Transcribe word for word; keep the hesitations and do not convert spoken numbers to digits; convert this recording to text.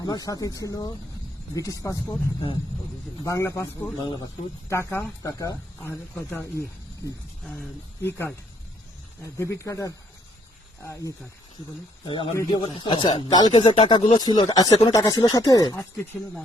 আমার সাথে ছিল ব্রিটিশ পাসপোর্ট, হ্যাঁ, বাংলা পাসপোর্ট, বাংলা পাসপোর্ট, টাকা, টাকা, আর কয়টা ই ই card, debit card আর ই কার্ড, কি বলে। তাহলে আমার ভিডিও করতেছো? আচ্ছা, কালকে যে টাকাগুলো ছিল, আজকে কোনো টাকা ছিল সাথে? আজকে ছিল না।